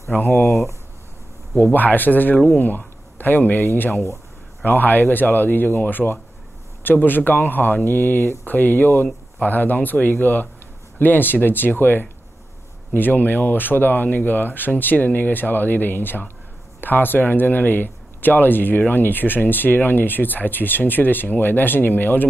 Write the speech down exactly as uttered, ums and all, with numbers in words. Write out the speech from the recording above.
然后我不还是在这录吗？他又没有影响我。然后还有一个小老弟就跟我说，这不是刚好你可以又把它当做一个练习的机会，你就没有受到那个生气的那个小老弟的影响。他虽然在那里叫了几句，让你去生气，让你去采取生气的行为，但是你没有这么。